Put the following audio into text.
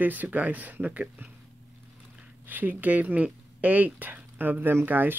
This, you guys, look at. She gave me 8 of them, guys.